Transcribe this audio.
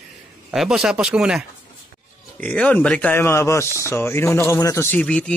Ayun boss, hapos ko muna. Ayun, balik tayo mga boss. So, inuna ko muna itong CVT.